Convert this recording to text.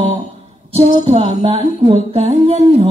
Cho thỏa mãn của cá nhân.